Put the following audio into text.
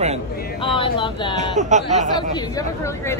Oh, I love that. You're so cute. You have a really great